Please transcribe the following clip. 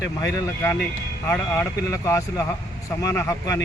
మహిళలకు కానీ ఆడపిల్లలకు ఆస్తుల సమాన హక్కు అని.